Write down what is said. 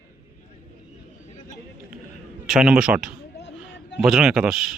6 নম্বর shot Bajrang একাদশ।